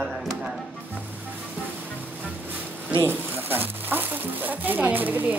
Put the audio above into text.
Nih, makan. Oke, jangan yang gede-gede.